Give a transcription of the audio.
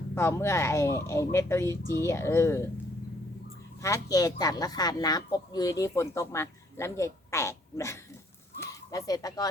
ต่อเมื่อไอ้เม็ดตัวจีอะ ถ้าแก่จัดแล้วขาดน้ำปุ๊บ อยู่ดีๆ ฝนตกมา ลำไยแตกนะ เกษตรกร